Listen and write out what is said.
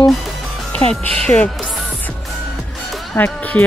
Ketchups. Aqui,